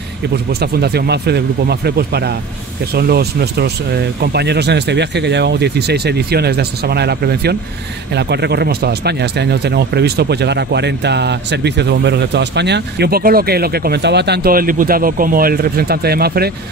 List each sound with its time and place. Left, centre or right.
0.5 s speech: right